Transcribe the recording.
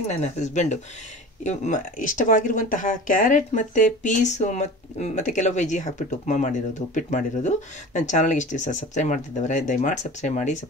ನನ್ನ husband ಇಷ್ಟವಾಗಿರುವಂತಹ carrot ಮತ್ತು piece ಮತ್ತು ಕೆಲವು ವೆಜಿ ಹಾಕ್ಬಿಟ್ಟು ಉಪ್ಮಾ ಮಾಡಿರೋದು, ಉಪ್ಪಿಟ್ಟು ಮಾಡಿರೋದು. ನನ್ನ ಚಾನಲ್ಗೆ ಇಷ್ಟು ದಿವಸ ಸಬ್ಸ್ಕ್ರೈಬ್ ಮಾಡ್ತಿದ್ದವರೇ ದಯಮಾಡಿ ಸಬ್ಸ್ಕ್ರೈಬ್ ಮಾಡಿ.